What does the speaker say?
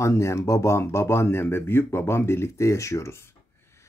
Annem, babam, babaannem ve büyük babam birlikte yaşıyoruz.